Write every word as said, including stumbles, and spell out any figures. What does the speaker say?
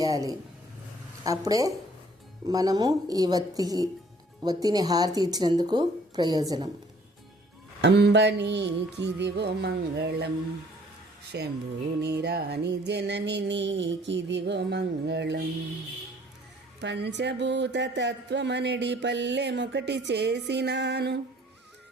చేయాలి. అప్పుడే మనము ఈ వత్తికి వత్తిని హారతి ఇచ్చినందుకు ప్రయోజనం. అంబనీకిదిగో మంగళం, శంభుని రాణి జనని నీకిదిగో మంగళం. పంచభూత తత్వమనడి పల్లెమొకటి చేసినాను.